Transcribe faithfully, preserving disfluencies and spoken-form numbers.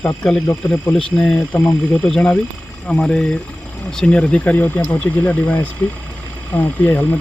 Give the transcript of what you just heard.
તાત્કાલિક ડૉક્ટરે પોલીસને તમામ વિગતો જણાવી. અમારે સિનિયર અધિકારીઓ ત્યાં પહોંચી ગયેલા, ડીવાયએસપી, પીઆઈ હલમત.